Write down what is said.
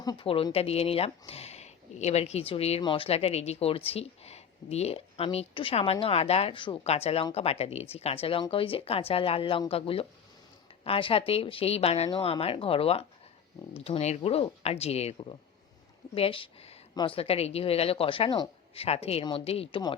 ফোড়নটা দিয়ে নিলাম। এবার খিচুড়ির মশলাটা রেডি করছি। দিয়ে আমি একটু সামান্য আদা আর কাঁচা লঙ্কা বাটা দিয়েছি। কাঁচা লঙ্কা ওই যে কাঁচা লাল লঙ্কাগুলো, আর সাথে সেই বানানো আমার ঘরোয়া ধনের গুঁড়ো আর জিরের গুঁড়ো। বেশ, মশলাটা রেডি হয়ে গেল কষানো। সাথে এর মধ্যে একটু।